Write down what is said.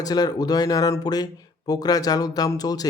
জেলার উদয়নারায়ণপুরে পোখরাজ আলুর দাম চলছে।